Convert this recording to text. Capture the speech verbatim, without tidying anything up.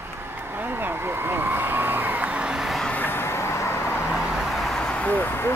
I'm not getting this. But